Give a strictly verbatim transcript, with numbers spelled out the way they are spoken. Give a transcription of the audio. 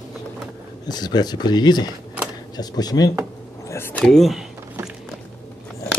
This is actually pretty easy. Just push them in. That's two.